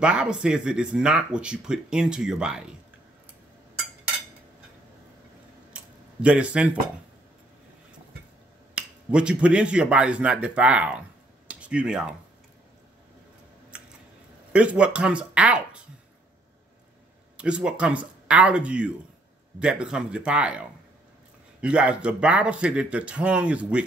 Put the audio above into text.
Bible says that it's not what you put into your body that is sinful. What you put into your body is not defiled. Excuse me, y'all. It's what comes out. It's what comes out of you that becomes defiled. You guys, the Bible said that the tongue is wicked.